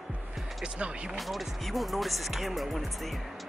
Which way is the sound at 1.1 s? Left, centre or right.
Centre.